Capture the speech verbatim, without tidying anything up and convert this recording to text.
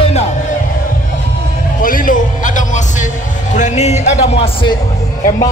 Na Paulino ɛda mo ase, Kurani ɛda mo ase, ɛma.